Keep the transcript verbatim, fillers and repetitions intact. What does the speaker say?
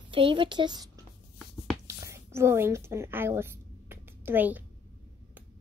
Favoriteest drawings when I was three.